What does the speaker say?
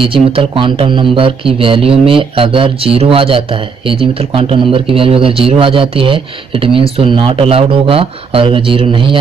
Azimuthal quantum number की value में अगर जीरो आ जाता है, azimuthal quantum number की वैल्यू अगर जीरो आ जाती है, it means तो not allowed होगा, और अगर जीरो नहीं।